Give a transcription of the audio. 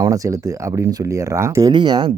கவனம் செலுத்து அப்படின்னு சொல்லிடுறான். செழியன்.